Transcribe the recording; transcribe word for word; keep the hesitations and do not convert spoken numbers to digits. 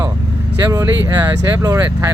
เชฟโรลี่เอ่อเชฟโรเลตไทย